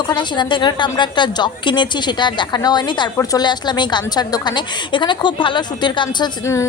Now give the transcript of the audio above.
ওখানে সেখান থেকে আমরা একটা জগ কিনেছি, সেটা আর দেখানো হয়নি। তারপর চলে আসলাম এই গামছার দোকানে। এখানে খুব ভালো সুতির গামছা।